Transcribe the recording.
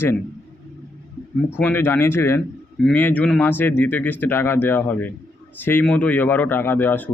মুখ্যমন্ত্রী জানিয়েছিলেন May June মাসে দ্বিতীয় কিস্তি টাকা দেওয়া হবে। সেই মতো এবারও টাকা দেওয়া শুরু।